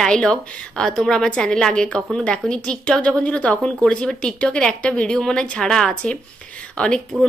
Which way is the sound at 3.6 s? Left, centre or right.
Left.